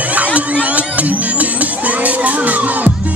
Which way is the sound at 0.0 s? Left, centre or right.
Right.